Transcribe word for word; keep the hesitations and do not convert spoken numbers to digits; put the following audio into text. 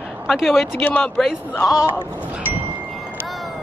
I can't wait to get my braces off.